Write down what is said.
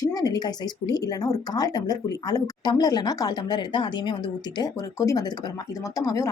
சின்ன நெல்லிக்காய் சைஸ் புளி இல்லைனா ஒரு 1/4 டம்ளர் புளி அளவு டம்ளர்லனா 1/4 டம்ளர் எடுத்து அதையுமே வந்து ஊற்றிட்டு ஒரு கொதி வந்ததுக்கு அப்புறமா இது மொத்தமாகவே ஒரு